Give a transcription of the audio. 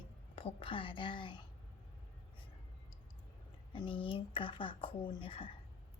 พกพาได้ อันนี้กาฝากคูณนะคะ